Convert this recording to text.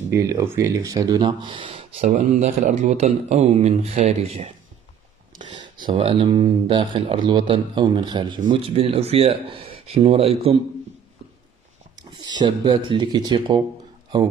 الأوفياء اللي يشاهدونا سواء من داخل أرض الوطن أو من خارجه، سواء من داخل أرض الوطن أو من خارجه. متابعين الأوفياء، شنو رأيكم في الشابات اللي كيتيقوا أو؟